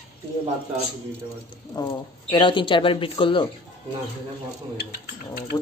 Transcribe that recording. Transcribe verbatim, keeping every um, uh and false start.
বাচ্চা আছে দুইটা বাচ্চা। ও, এরাও তিন চারবার ব্রিড করলো? না, সেটা প্রথম। ও।